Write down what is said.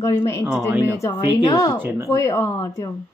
गरिमा entertainment चाहिँ होइन, कोही त्यो।